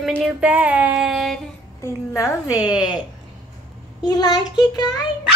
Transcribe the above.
My new bed. They love it. You like it, guys?